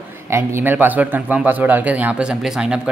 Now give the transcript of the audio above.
And email password confirm password डाल के यहाँ पे simply sign up कर।